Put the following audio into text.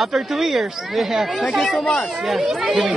After 2 years. Yeah. Thank you so much. Yeah.